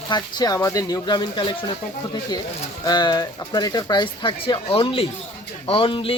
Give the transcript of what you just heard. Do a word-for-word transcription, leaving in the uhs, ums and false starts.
থাকছে আমাদের নিউ গ্রামীণ কালেকশনের পক্ষ থেকে। আহ, আপনার এটার প্রাইস থাকছে অনলি অনলি।